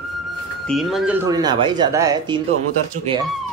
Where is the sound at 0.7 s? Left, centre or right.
Centre.